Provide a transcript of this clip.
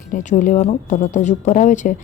જોઈ લેવાનું, તરત જ ઉપર આવે છે.